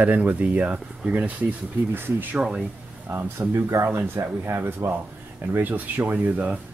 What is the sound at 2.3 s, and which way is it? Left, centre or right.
Speech, centre.